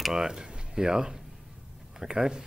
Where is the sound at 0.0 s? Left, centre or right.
Centre.